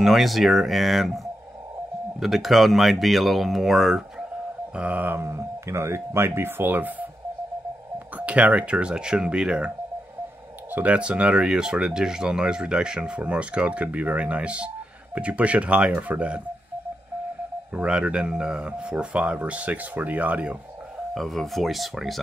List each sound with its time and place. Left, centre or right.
0.0 s speech: centre
4.7 s speech: right
5.3 s speech: right
8.3 s speech: centre
10.7 s speech: right
17.7 s speech: centre
21.1 s speech: centre